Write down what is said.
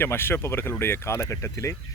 அஷ்ரப் அவர்களுடைய காலகட்டத்திலே